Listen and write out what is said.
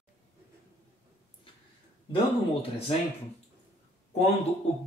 Dando um outro exemplo, quando o